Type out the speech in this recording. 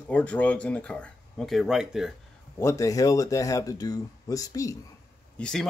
Or drugs in the car. Okay, right there. What the hell did that have to do with speeding? You see my